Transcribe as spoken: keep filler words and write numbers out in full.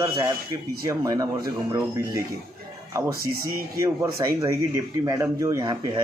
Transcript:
साहब के पीछे हम महीना भर से घूम रहे हो बिल लेके। अब वो सीसी के ऊपर साइन रहेगी डिप्टी मैडम जो यहाँ पे है।